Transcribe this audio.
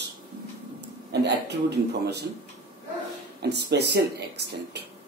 And attribute information and spatial extent.